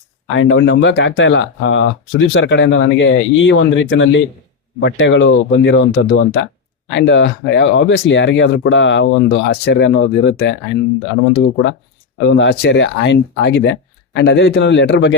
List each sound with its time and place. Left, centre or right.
0.3 s speech: left